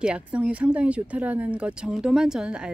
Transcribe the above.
약성이 상당히 좋다라는 것 정도만 저는